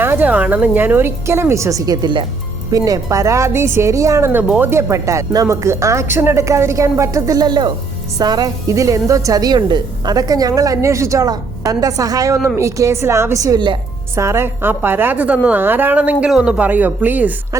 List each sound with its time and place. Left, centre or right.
0.0 s a woman's voice: right
2.7 s a woman's voice: right
4.6 s a woman's voice: right
6.4 s a woman's voice: right
7.3 s speech: right
8.2 s a woman's voice: right
8.6 s a woman's voice: right
11.3 s a woman's voice: right
12.5 s a woman's voice: right
13.4 s a woman's voice: right
14.2 s a woman's voice: right